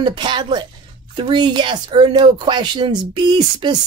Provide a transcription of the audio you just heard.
The Padlet. 3 yes or no questions. Be specific.